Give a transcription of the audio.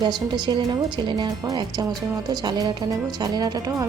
বেসনটা চেলে নেবো। চেলে নেওয়ার পর 1 চামচের মতো চালের আটা নেবো। চালের আটাটাও আমি